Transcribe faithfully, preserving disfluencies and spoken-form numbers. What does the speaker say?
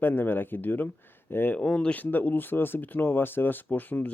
Ben de merak ediyorum. Ee, onun dışında uluslararası bir turnuva var. Seva Sports'un.